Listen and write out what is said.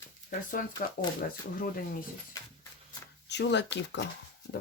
Херсонська область, грудень місяць. Чулаківка.